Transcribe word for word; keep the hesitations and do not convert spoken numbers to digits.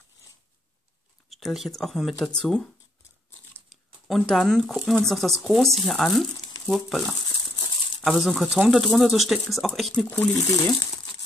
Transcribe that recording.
Stelle ich jetzt auch mal mit dazu. Und dann gucken wir uns noch das Große hier an. Hoppala. Aber so ein Karton da drunter zu stecken, ist auch echt eine coole Idee.